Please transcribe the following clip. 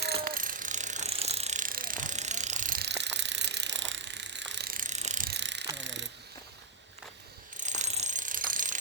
আসসালামু আলাইকুম।